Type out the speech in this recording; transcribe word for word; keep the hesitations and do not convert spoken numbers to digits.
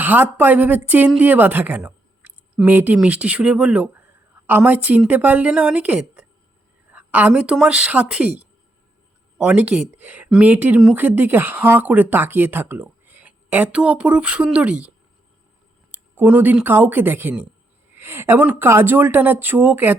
হাত পা এভাবে চেন দিয়ে বাঁধা কেন? মেয়েটি মিষ্টি সুরে বলল, আমায় চিনতে পারলে না অনিকেত? আমি তোমার সাথী। অনিকেত মেয়েটির মুখের দিকে হাঁ করে তাকিয়ে থাকলো। এত অপরূপ সুন্দরী কোনোদিন কাউকে দেখেনি। এমন কাজল টানা চোখ, এত।